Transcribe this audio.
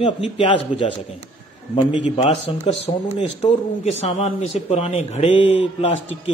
अपनी प्यास बुझा सकें। मम्मी की बात सुनकर सोनू ने स्टोर रूम के सामान में से पुराने घड़े, प्लास्टिक के।